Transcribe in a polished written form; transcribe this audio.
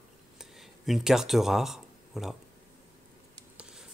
Une carte rare, voilà.